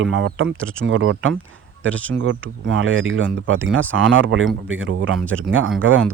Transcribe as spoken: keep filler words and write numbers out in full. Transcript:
மாவட்டம் திருச்செங்கோடு வட்டம் திருச்செங்கோட்டு மாலை அருகில் வந்து பார்த்திங்கன்னா சானார்பாளையம் அப்படிங்கிற ஊர் அமைஞ்சிருக்குங்க. அங்கே தான் வந்து.